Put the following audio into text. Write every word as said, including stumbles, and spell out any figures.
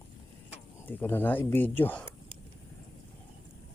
Hindi ko na na-video.